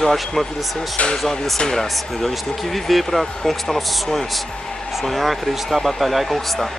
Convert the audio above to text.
Eu acho que uma vida sem sonhos é uma vida sem graça, entendeu? A gente tem que viver pra conquistar nossos sonhos. Sonhar, acreditar, batalhar e conquistar.